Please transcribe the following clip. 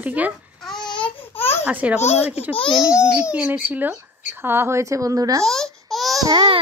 ঠিক আছে, আর সেরকমভাবে কিছু কিনে নি, জিলিপি এনেছিল, খাওয়া হয়েছে বন্ধুরা। হ্যাঁ।